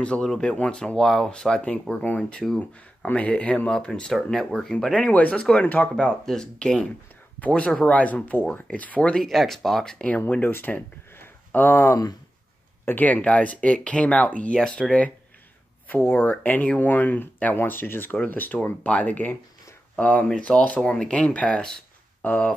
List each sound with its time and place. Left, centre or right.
0.0 s speech: centre
2.4 s speech: centre
3.1 s speech: left
9.1 s speech: centre
9.9 s speech: left
15.9 s speech: left